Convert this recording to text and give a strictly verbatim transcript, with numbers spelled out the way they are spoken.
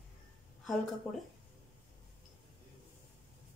হালকা করে।